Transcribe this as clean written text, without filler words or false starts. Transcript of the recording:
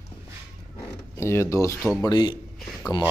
ये दोस्तों बड़ी कमाल।